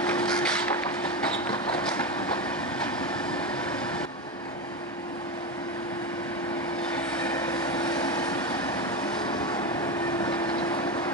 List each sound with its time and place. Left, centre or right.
0.0 s wood: centre
7.3 s vehicle: centre